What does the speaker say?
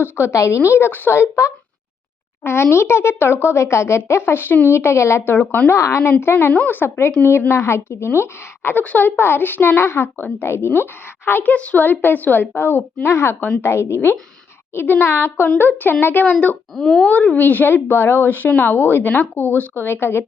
ಕೂಗಿಸ್ಕೊತಾ ಇದ್ದೀನಿ. ಇದಕ್ಕೆ ಸ್ವಲ್ಪ ನೀಟಾಗೆ ತೊಳ್ಕೊಬೇಕಾಗತ್ತೆ. ಫಸ್ಟು ನೀಟಾಗೆಲ್ಲ ತೊಳ್ಕೊಂಡು ಆನಂತರ ನಾನು ಸಪ್ರೇಟ್ ನೀರನ್ನ ಹಾಕಿದ್ದೀನಿ. ಅದಕ್ಕೆ ಸ್ವಲ್ಪ ಅರಿಶಿಣನ ಹಾಕ್ಕೊತಾ ಇದ್ದೀನಿ. ಹಾಗೆ ಸ್ವಲ್ಪ ಸ್ವಲ್ಪ ಉಪ್ಪನ್ನ ಹಾಕ್ಕೊತಾ ಇದ್ದೀವಿ. ಇದನ್ನು ಹಾಕ್ಕೊಂಡು ಚೆನ್ನಾಗೆ ಒಂದು 3 ವಿಷಲ್ ಬರೋವಷ್ಟು ನಾವು ಇದನ್ನು ಕೂಗಿಸ್ಕೋಬೇಕಾಗತ್ತೆ.